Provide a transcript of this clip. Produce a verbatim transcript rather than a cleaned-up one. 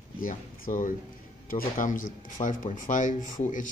Yeah, so it also comes with five point five full H.